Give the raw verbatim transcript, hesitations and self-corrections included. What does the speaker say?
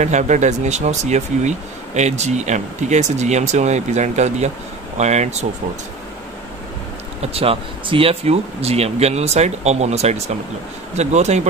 Have the designation of C F U E G M, ठीक है, इसे G M से उन्होंने रिप्रेजेंट कर दिया and so fourth. अच्छा, C F U G M granulocyte और मोनोसाइट इसका मतलब। अच्छा, ग्रोथ।